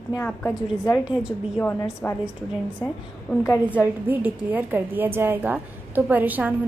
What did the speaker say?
में आपका जो रिज़ल्ट है, जो बीए ऑनर्स वाले स्टूडेंट्स हैं उनका रिज़ल्ट भी डिक्लेयर कर दिया जाएगा। तो परेशान होने।